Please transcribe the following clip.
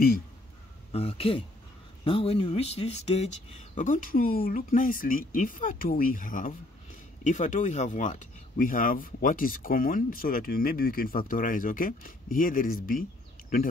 B. Okay, now when you reach this stage, we're going to look nicely if at all we have what? We have what is common, so that maybe we can factorize. Okay, here there is B, don't have.